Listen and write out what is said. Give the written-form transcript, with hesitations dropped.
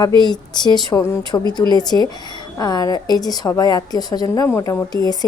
ইচ্ছে ছবি তুলেছে। আর এই যে সবাই আত্মীয় স্বজনরা মোটামুটি এসে।